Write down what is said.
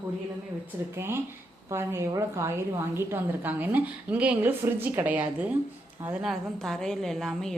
பொரியலுமே வச்சுருக்கேன். பாருங்கள் எவ்வளோ காய்கறி வாங்கிட்டு வந்திருக்காங்கன்னு. இங்கே எங்களுக்கு ஃப்ரிட்ஜு கிடையாது, அதனால தான் தரையில் எல்லாமே.